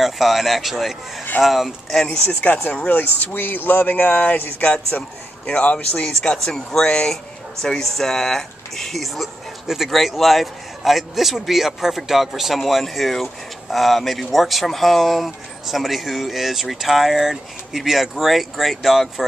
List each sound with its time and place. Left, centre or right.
0.0 s speech: centre
3.2 s speech: left; by 19.2 s centre